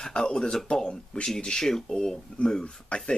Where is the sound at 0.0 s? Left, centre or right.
Left.